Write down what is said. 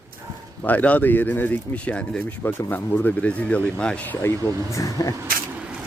Bayrağı da yerine dikmiş yani, demiş bakın ben burada Brezilyalıyım ha, ayık olun.